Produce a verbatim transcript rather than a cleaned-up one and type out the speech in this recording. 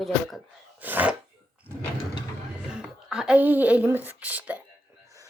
Bakalım. Ay, elimi sıkıştı.